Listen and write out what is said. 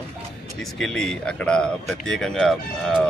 తీసుకెళ్ళి అక్కడ ప్రత్యేకంగా.